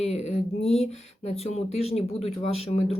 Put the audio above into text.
Дні на цьому тижні будуть вашими друзями.